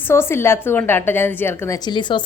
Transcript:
Sauce ഇല്ലാത്തത് കൊണ്ടാട്ടോ ഞാനിത് ചേർക്കുന്നത്. Chilli sauce.